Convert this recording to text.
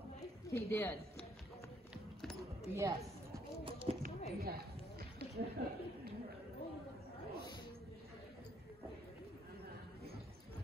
He did. Yes. Yes.